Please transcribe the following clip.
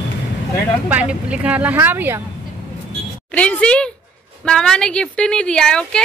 पानीपुरी खाला। हाँ भैया। प्रिंसी, मामा ने गिफ्ट नहीं दिया है, ओके।